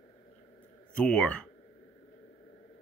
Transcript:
Thor.